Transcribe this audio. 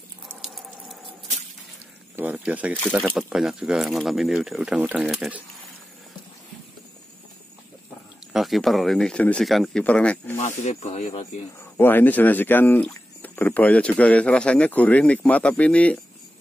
Luar biasa guys, kita dapat banyak juga malam ini udang-udang ya guys. Ah, kiper ini jenis ikan kiper nih. Mati bahaya berarti. Wah, ini jenis ikan berbahaya juga guys. Rasanya gurih nikmat, tapi ini.